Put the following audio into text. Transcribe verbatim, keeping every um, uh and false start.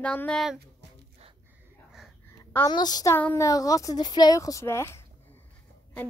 Dan, eh, anders dan uh, rotten de vleugels weg. En